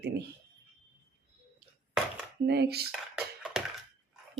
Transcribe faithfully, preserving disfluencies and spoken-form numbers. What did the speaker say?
Next.